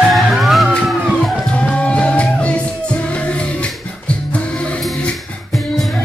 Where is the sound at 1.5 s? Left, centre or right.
Left.